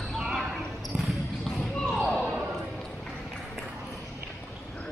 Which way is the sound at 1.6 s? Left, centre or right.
Centre.